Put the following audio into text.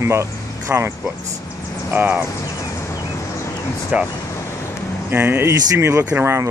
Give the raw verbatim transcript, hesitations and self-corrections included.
About comic books um, and stuff. And you see me looking around.